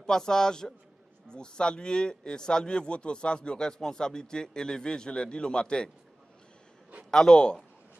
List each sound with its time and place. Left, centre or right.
0.0 s speech: centre
7.1 s speech: centre